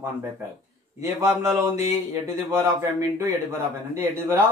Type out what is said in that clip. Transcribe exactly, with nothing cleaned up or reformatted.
One by five. ఇదే ఫార్ములాలో ఉంది, a to the power of m into a to power of n, అంటే a to the power of.